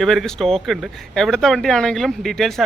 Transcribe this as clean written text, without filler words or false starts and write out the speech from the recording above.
ഇവർക്ക് സ്റ്റോക്ക് ഉണ്ട്. എവിടുത്തെ വണ്ടിയാണെങ്കിലും ഡീറ്റെയിൽസ്.